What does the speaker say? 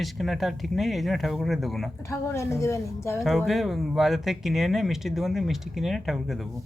কেনাটা ঠিক নেই, এই জন্য ঠাকুরকে দেবো না। ঠাকুর এনে দেবেন, যাবেন। ঠাকুরকে বাজার থেকে কিনে এনে, মিষ্টির দোকান থেকে মিষ্টি কিনে এনে ঠাকুরকে দেবো।